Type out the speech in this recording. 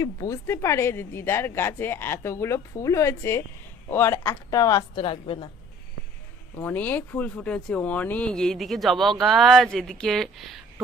বুঝতে পারে যে দিদার গাছে এতগুলো ফুল হয়েছে, ও আর একটাও আস্ত রাখবে না। অনেক ফুল ফুটেছে, অনেক। এইদিকে জবা গাছ, এদিকে।